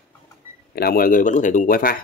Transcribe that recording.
Là mọi người vẫn có thể dùng wifi.